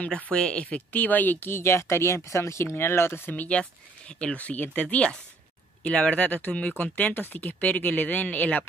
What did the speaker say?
Fue efectiva y aquí ya estarían empezando a germinar las otras semillas en los siguientes días. Y la verdad estoy muy contento, así que espero que le den el apoyo.